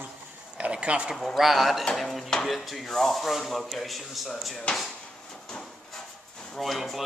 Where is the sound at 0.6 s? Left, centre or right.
Right.